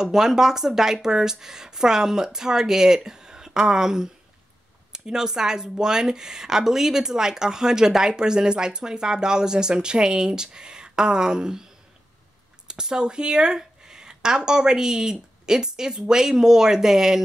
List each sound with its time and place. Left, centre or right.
0.0 s speech: centre
12.6 s speech: centre